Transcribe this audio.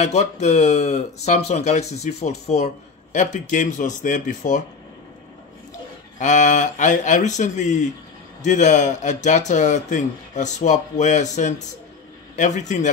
I got the Samsung Galaxy Z Fold 4, Epic Games was there before. I recently did a data thing, a swap, where I sent everything that